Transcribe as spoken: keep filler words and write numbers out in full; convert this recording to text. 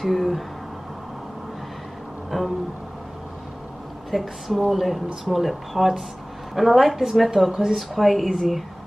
To um, take smaller and smaller parts, and I like this method because it's quite easy.